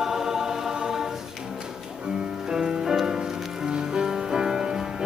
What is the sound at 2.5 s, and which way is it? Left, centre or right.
Music, centre.